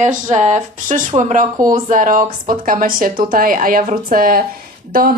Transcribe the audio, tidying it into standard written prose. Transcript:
Że w przyszłym roku, za rok spotkamy się tutaj, a ja wrócę do